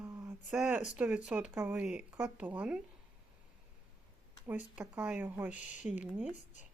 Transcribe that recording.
Це 100% котон. Ось така його щільність.